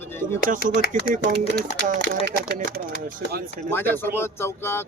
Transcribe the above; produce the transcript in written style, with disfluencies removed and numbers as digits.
तुमच्यासोबत किती काँग्रेस कार्यकर्त्यांनी शिवसेनेत? माझ्यासोबत चौका.